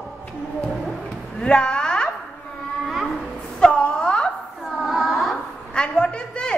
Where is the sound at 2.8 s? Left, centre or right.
Centre.